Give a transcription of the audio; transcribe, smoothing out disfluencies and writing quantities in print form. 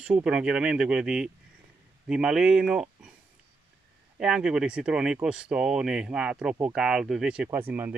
Superano chiaramente quelle di Maleno e anche quelle che si trovano nei costoni, ma troppo caldo, invece qua si mantiene.